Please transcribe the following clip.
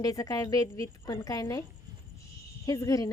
अंड्याचं काय बेत बीत पण काय नाही, हेच घरी.